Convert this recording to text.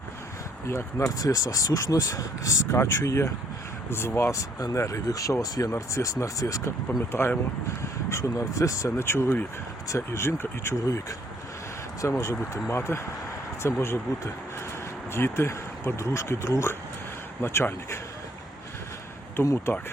Як нарциса сущність скачує з вас енергію. Якщо у вас є нарцис, нарциска, пам'ятаємо, що нарцис — це не чоловік, це і жінка, і чоловік. Це може бути мати, це може бути діти, подружки, друг, начальник. Тому так.